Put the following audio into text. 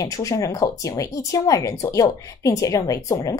出生人口仅为1000万人左右，并且认为总人。